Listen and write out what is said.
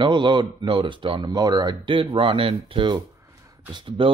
No load noticed on the motor. I did run into the stability.